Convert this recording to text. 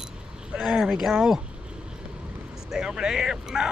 There we go. Stay over there. No.